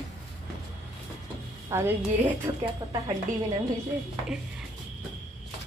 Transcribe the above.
अगर गिरे तो क्या पता हड्डी भी ना मिले।